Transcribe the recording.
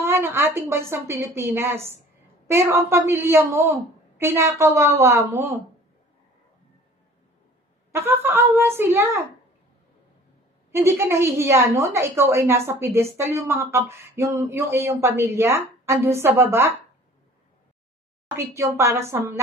Ng ating bansang Pilipinas. Pero ang pamilya mo, kinakawawa mo. Nakakaawa sila. Hindi ka nahihiya, no, na ikaw ay nasa pedestal, yung iyong pamilya andun sa baba. Sakit yung para sa